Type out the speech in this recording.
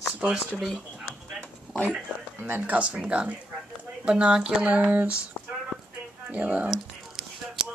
Supposed to be white, and then custom gun. Binoculars, yellow.